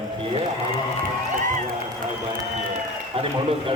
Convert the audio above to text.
आहे, हवा फक्त पवार साहेबांची आहे. आणि म्हणून.